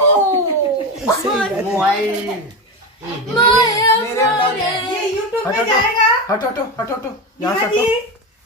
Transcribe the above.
Mobile. मेरे ये YouTube पे जाएगा। हटो हटो हटो हटो, यहाँ से हटो।